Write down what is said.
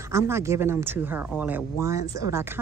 I'm not giving them to her all at once, but I